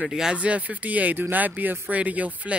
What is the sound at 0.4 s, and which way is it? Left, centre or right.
Speech, right.